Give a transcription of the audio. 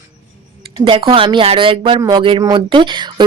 দেখো আমি আরও একবার মগের মধ্যে ওই